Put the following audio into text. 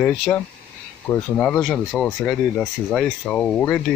Koje su nadležne da se ovo sredi i da se zaista ovo uredi.